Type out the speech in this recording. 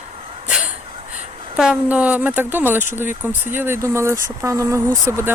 Певно, ми так думали з чоловіком, сиділи і думали, що певно ми гуси будемо.